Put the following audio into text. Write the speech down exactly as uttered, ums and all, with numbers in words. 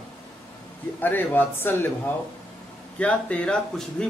कि अरे वात्सल्य भाव, क्या तेरा कुछ भी।